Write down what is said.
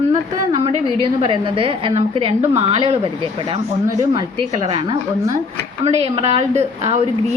ഇന്നത്തെ നമ്മുടെ വീഡിയോ എന്ന് പറയുന്നത് നമുക്ക് രണ്ട് മാലകൾ പരിചയപ്പെടാം. ഒന്നൊരു മൾട്ടി കളറാണ്, ഒന്ന് നമ്മുടെ എമറാൾഡ് ആ ഒരു ഗ്രീൻ.